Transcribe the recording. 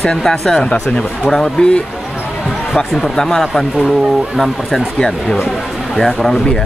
Persentasenya, Pak. Kurang lebih vaksin pertama 86% sekian. Ya, Pak. Ya, kurang lebih ya.